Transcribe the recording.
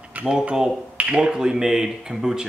Locally made kombucha.